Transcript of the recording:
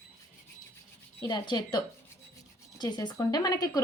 ఇలా చేత్తో చేసేసుకుంటే మనకి.